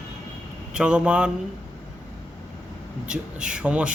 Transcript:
চলমান সমস্যা।